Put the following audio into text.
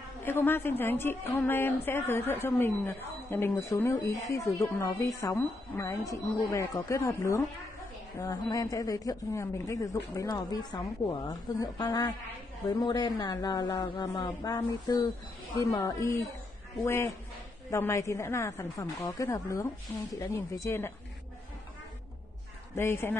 Ecomart xin chào anh chị, hôm nay em sẽ giới thiệu cho nhà mình một số lưu ý khi sử dụng lò vi sóng mà anh chị mua về có kết hợp nướng. Hôm nay em sẽ giới thiệu cho nhà mình cách sử dụng với lò vi sóng của thương hiệu Pala với model là LLGM34 VMI UE. Dòng này thì sẽ là sản phẩm có kết hợp nướng, như anh chị đã nhìn phía trên ạ. Đây sẽ là